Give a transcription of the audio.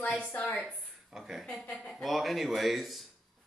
Life starts. Okay. Well, anyways,